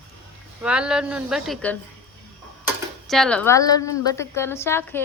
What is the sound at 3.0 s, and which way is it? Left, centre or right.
A woman's voice, centre.